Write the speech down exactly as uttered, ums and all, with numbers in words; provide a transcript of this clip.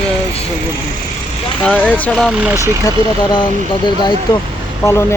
এছাড়া শিক্ষার্থীরা তারা তাদের দায়িত্ব পালনে।